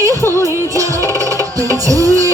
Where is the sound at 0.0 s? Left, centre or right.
Right.